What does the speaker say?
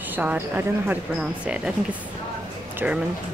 Schär. I don't know how to pronounce it. I think it's German.